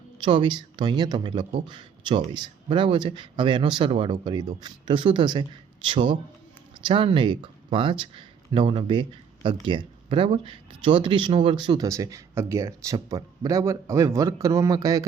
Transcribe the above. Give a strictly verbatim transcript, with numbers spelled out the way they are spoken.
ચોવીસ. તો અહીંયા તમે લખો ચોવીસ, બરાબર છે. હવે એનો સરવાળો કરી દો તો શું થશે? છ, ચાર ને એક પાંચ, નવ ને બે અગિયાર, બરાબર. તો ચોત્રીસનો વર્ગ શું થશે? અગિયાર છપ્પન, બરાબર. હવે વર્ગ કરવામાં કયા